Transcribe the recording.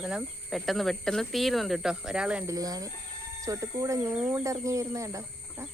സാധനം പെട്ടെന്ന് പെട്ടെന്ന് തീരുന്നുണ്ട് കേട്ടോ. ഒരാൾ കണ്ടില്ലേ, ഞാൻ ചോട്ടിക്കൂടെ ഞൂണ്ടിറങ്ങി വരുന്നത് കണ്ടോ.